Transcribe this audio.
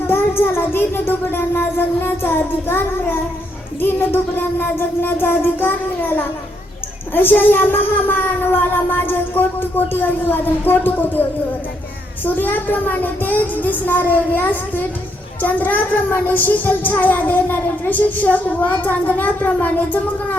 उद्धार झाला. दीन दुबळ्यांना जगण्याचा अधिकार मिळाला. दीन दुबळ्यांना जगण्याचा अधिकार मिळाला. अशा या महामानवाला माझे कोटी कोटी अभिवादन, कोटी कोटी अभिवादन. सूर्याप्रमाणे तेज दिसणारे व्यासपीठ, चंद्राप्रमाणे शीतल छाया देणारे प्रशिक्षक व चांदण्याप्रमाणे चमकणारे.